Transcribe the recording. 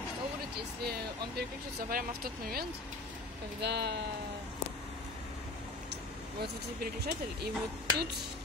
Что будет, если он переключится прямо в тот момент, когда вот переключатель, и вот тут.